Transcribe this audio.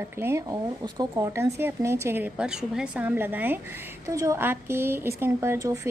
रख लें और उसको कॉटन से अपने चेहरे पर सुबह शाम लगाएं, तो जो आपकी स्किन पर जो